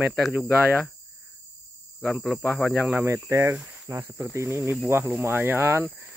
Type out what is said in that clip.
Meter juga ya. Ukuran pelepah panjang 6 meter. Nah, seperti ini buah lumayan.